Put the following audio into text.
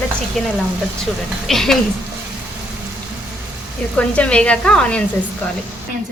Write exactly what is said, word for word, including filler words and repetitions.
Chicken ఎలా ఉంటుంది చూడండి. ఇది కొంచెం వేగాక ఆనియన్స్ వేసుకోవాలి. ఆనియన్స్.